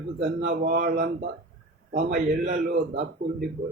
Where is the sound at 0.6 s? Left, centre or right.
Right.